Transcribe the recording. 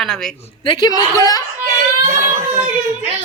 বানাবে। দেখি মুখগুলো।